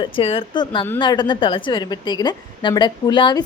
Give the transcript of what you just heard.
ചേർത്ത് നന്നായിട്ടൊന്ന് തിളച്ച് വരുമ്പോഴത്തേക്കിന് നമ്മുടെ കുലാവി.